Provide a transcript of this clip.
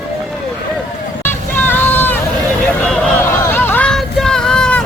జోహార్.